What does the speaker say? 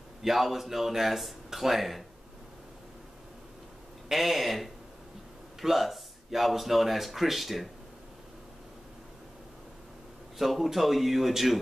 Y'all was known as clan. And plus, y'all was known as Christian. So who told you you a Jew?